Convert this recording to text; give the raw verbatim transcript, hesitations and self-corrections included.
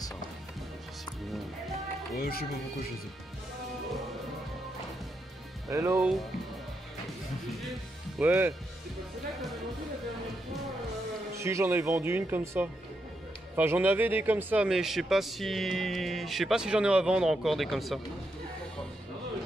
Ça, c'est bien. Ouais, je sais pas pourquoi je sais. Hello. Ouais. Si, j'en ai vendu une comme ça. Enfin, j'en avais des comme ça, mais je sais pas si je sais pas si j'en ai à vendre encore des comme ça.